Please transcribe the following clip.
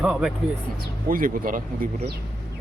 হ্যাঁ, ব্যাগ লইয়েছি। আচ্ছা, কই যাবো তারা উদয়পুরের?